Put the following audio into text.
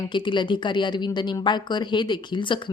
बँकेतील अधिकारी अरविंद निंबाळकर हे देखील जखमी.